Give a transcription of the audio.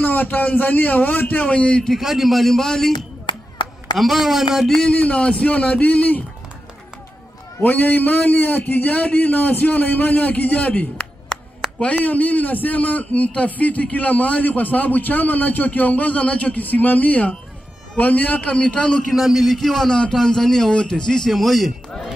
Na Watanzania wote wenye itikadi mbalimbali ambao wana dini na wasio na dini, wenye imani ya kijadi na wasio na imani ya kijadi. Kwa hiyo mimi nasema mtafiti kila mahali, kwa sababu chama nachokiongoza nachokisimamia kwa miaka 5 kinamilikiwa na Watanzania wote. CCM oye!